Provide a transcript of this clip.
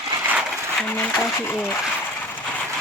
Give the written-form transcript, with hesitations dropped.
Comment ko si Ek.